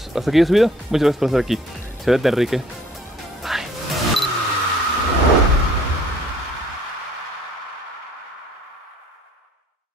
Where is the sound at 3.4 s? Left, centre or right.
Centre.